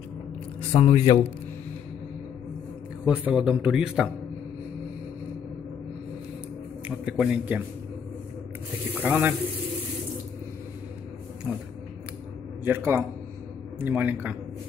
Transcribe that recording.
Санузел хостела «Дом туриста». Вот прикольненькие такие краны. Вот. Зеркало не маленькое.